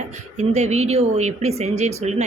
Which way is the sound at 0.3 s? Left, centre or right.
Right.